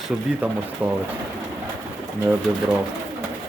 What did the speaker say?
Собі там оставить. Не одібрав.